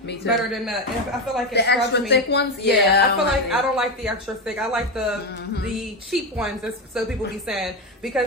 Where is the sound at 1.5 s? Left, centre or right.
Left.